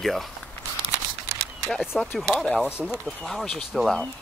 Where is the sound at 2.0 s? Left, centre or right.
Centre.